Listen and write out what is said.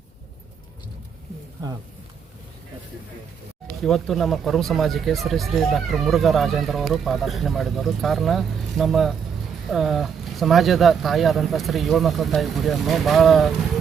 ಇವತ್ತು ನಮ್ಮ ಕೊರಮ ಸಮಾಜಕ್ಕೆ ಶ್ರೀ ಶ್ರೀ ಡಾಕ್ಟರ್ ಮುರುಘಾ ರಾಜೇಂದ್ರ ಅವರು ಪಾದಾರ್ಪಣೆ ಮಾಡಿದರು. ಕಾರಣ, ನಮ್ಮ ಸಮಾಜದ ತಾಯಿಯಾದಂಥ ಶ್ರೀ ಏಳು ಮಕ್ಕಳ ತಾಯಿ ಗುಡಿಯನ್ನು ಭಾಳ.